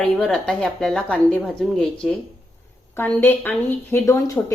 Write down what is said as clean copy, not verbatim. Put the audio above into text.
जाळीवर आता हे आपल्याला कांदे भाजून घ्यायचे. कांदे आणि हे दोन छोटे.